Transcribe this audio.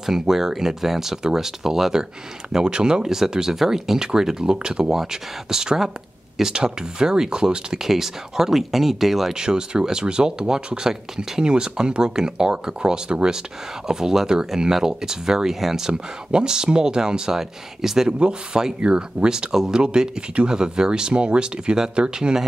Wear in advance of the rest of the leather. Now what you'll note is that there's a very integrated look to the watch. The strap is tucked very close to the case. Hardly any daylight shows through. As a result, the watch looks like a continuous unbroken arc across the wrist of leather and metal. It's very handsome. One small downside is that it will fight your wrist a little bit if you do have a very small wrist. If you're that 13.5